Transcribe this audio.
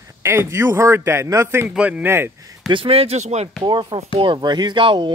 And you heard that. Nothing but net. This man just went 4 for 4, bro. He's got